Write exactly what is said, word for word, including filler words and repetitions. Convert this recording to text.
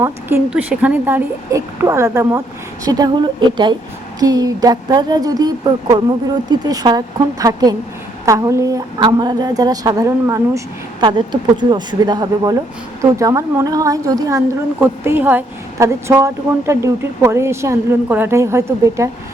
কিন্তু সেখানে দাঁড়িয়ে একটু আলাদা মত, সেটা হলো এটাই কি ডাক্তাররা যদি কর্মবিরতিতে সারাক্ষণ থাকেন তাহলে আমরা যারা সাধারণ মানুষ তাদের তো প্রচুর অসুবিধা হবে বলো। তো আমার মনে হয় যদি আন্দোলন করতেই হয় তাদের ছ আট ঘন্টা ডিউটির পরে এসে আন্দোলন করাটাই হয়তো বেটার।